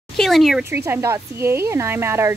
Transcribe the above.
Caitlin here with TreeTime.ca, and I'm at our